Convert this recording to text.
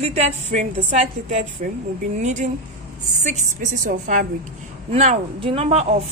Pleated frame, the side pleated frame, will be needing 6 pieces of fabric. Now the number of